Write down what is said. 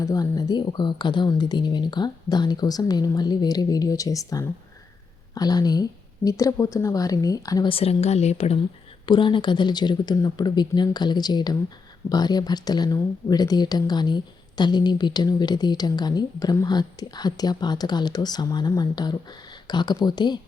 అన్నది ఒక కథ ఉంది దీని వెనుక. దానికోసం నేను మళ్ళీ వేరే వీడియో చేస్తాను. అలానే నిద్రపోతున్న వారిని అనవసరంగా లేపడం, పురాణ కథలు జరుగుతున్నప్పుడు విఘ్నం కలుగజేయడం, భార్యాభర్తలను విడదీయటం కానీ, తల్లిని బిడ్డను విడదీయటం కానీ బ్రహ్మ హత్య పాతకాలతో సమానం అంటారు. కాకపోతే.